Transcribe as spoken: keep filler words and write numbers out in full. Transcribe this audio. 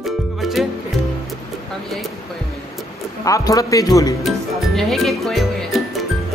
बच्चे? हम यही के खोए हुए हैं। आप थोड़ा तेज बोलिए। यही के खोए हुए हैं।